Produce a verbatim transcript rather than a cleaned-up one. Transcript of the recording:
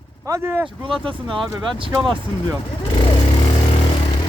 Hadi. Çikolatasını abi, ben çıkamazsın diyorum.